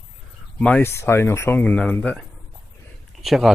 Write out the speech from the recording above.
Mayıs ayının son günlerinde çiçek.